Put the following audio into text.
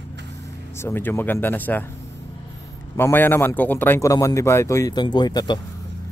So medyo maganda na siya. Mamaya naman kukontrahin ko naman, di ba, itong guhit na to.